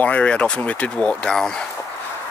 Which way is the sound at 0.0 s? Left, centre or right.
Centre.